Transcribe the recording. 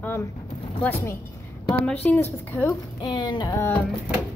Bless me. I've seen this with Coke and